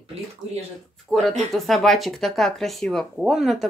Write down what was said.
Плитку режет. Скоро тут у собачек такая красивая комната.